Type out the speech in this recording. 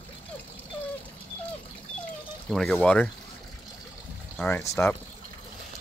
You want to get water? All right, stop.